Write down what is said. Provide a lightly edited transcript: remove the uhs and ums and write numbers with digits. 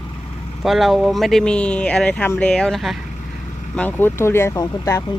เพราะเราไม่ได้มีอะไรทำแล้วนะคะ มังคุดทุเรียนของคุณตาคุณ